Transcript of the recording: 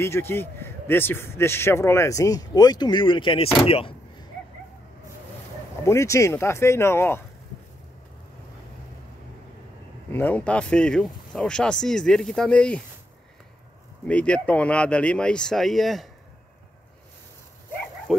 Vídeo aqui desse Chevroletzinho, 8 mil ele quer nesse aqui, ó. Tá bonitinho, não tá feio não, ó. Não tá feio, viu? Só o chassi dele que tá meio detonado ali, mas isso aí é.